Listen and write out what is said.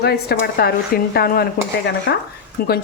ఇష్టపడతారు తింటాను అనుకుంటే కనుక ఇంకొంచెం.